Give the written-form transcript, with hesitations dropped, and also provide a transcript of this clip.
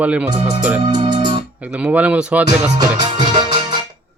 মোবাইলের মতো কাজ করে, একদম মোবাইলের মতো ছোঁয়া দিয়ে কাজ করে।